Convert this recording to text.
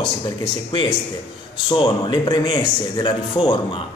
Perché se queste sono le premesse della riforma